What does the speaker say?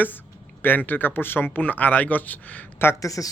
প্যান্টের কাপড় সম্পূর্ণ 2.5 গজ থাকতেছে।